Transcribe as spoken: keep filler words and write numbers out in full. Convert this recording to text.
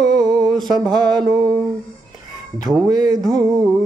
संभालो, धुएं धूल।